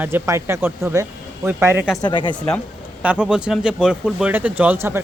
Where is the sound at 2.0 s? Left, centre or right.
Centre.